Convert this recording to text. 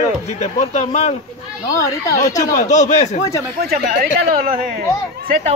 Si te portas mal, no, ahorita no chupas dos veces. Escúchame, escúchame. Ahorita los de Z.